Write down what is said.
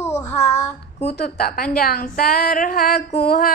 Kutub tak panjang. Tarhaquha.